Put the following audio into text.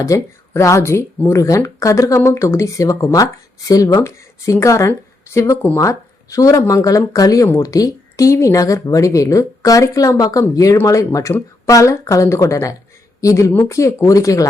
ராஜன், ராஜி, முருகன், கதிர்காமம் தொகுதி சிவகுமார், செல்வம், சிங்காரன், சிவகுமார், சூரமங்கலம் கலியமூர்த்தி, டிவி நகர் வடிவேலு, கரிக்கலாம்பாக்கம் ஏழுமலை மற்றும் பலர் கலந்து கொண்டனர். இதில் முக்கிய கோரிக்கைகளாக.